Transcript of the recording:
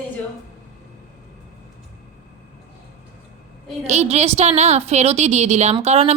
এই ড্রেসটা না ফেরতই দিয়ে দিলাম, কারণ।